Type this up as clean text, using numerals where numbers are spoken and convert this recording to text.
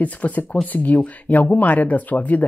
Se você conseguiu, em alguma área da sua vida,